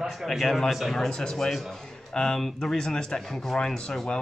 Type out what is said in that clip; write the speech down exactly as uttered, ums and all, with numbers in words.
Again, like the Marincess wave. Um, the reason this deck can grind so well.